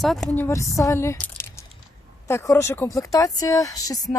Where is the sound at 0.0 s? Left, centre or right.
Centre.